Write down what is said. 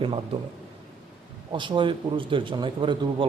মাধ্যমে। অসহায় পুরুষদের জন্য, একেবারে দুর্বল।